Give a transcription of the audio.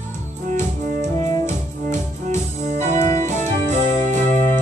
(no speech)